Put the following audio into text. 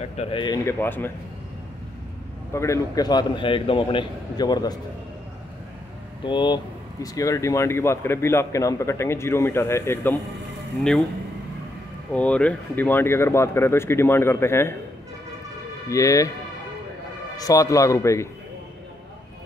Tractor है ये इनके पास में, तगड़े लुक के साथ में है एकदम अपने ज़बरदस्त। तो इसकी अगर डिमांड की बात करें, बिल आपके नाम पे कटेंगे, 0 मीटर है एकदम न्यू। और डिमांड की अगर बात करें तो इसकी डिमांड करते हैं ये 7 लाख रुपए की।